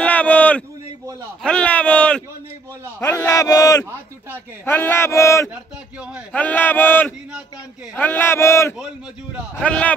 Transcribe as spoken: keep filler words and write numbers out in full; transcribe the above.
हल्ला बोल। तू नहीं बोला। हल्ला बोल। क्यों नहीं बोला? हल्ला बोल। हाथ उठा के। हल्ला बोल। डरता क्यों है? हल्ला बोल। सीना तान के। हल्ला बोल। बोल मजूरा। हल्ला।